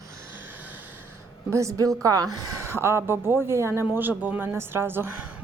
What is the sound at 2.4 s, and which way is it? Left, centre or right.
Speech, right.